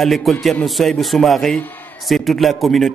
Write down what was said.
À l'école Thierno Souaibou Soumaré, c'est toute la communauté.